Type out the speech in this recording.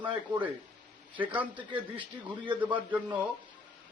করে সেখান থেকে দৃষ্টি ঘুরিয়ে দেবার জন্য।